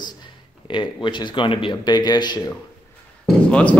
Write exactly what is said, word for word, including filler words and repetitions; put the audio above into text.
it, which is going to be a big issue. So let's